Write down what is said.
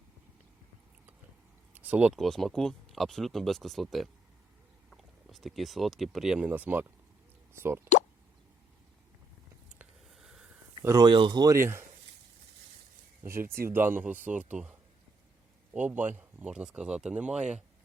Солодкого смаку, абсолютно без кислоти. Ось такий солодкий, приємний на смак сорт. Royal Glory. Живців даного сорту обмаль, можна сказати, немає.